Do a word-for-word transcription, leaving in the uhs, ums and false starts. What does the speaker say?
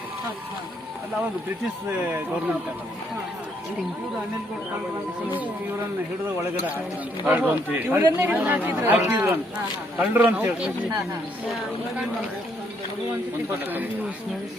ಅಲ್ಲ, ಅವಾಗ British government ಅಲ್ಲ. ಇವರು ಅನಿಲ್ ಗೌಡ ಕಳ್ಳರು ಅಂತ ಇವರನ್ನು ಹಿಡಿದು ಒಳಗಡೆ ಹಾಕಿದ್ರಂತೆ. ಇವರನ್ನೇ ಹಿಡ್ದು ಹಾಕಿದ್ರು. ಹಾಕಿದ್ರಂತೆ, ಕಳ್ಳರು ಅಂತ ಹೇಳ್ತಾರೆ.